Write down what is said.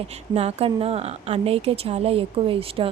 నాకన్నా అన్నయ్యకే చాలా ఎక్కువ ఇష్టం.